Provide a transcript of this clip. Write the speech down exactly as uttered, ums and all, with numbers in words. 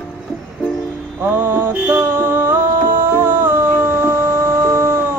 Oto.